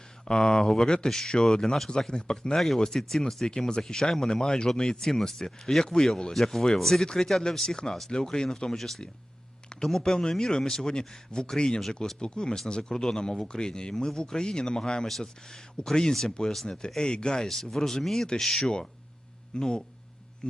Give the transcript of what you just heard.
Говорити, що для наших західних партнерів ось ці цінності, які ми захищаємо, не мають жодної цінності. Як виявилось. Як виявилось. Це відкриття для всіх нас, для України в тому числі. Тому певною мірою ми сьогодні в Україні вже коли спілкуємось, не за кордоном, а в Україні, і ми в Україні намагаємося українцям пояснити: "Ей, guys, ви розумієте, що ну,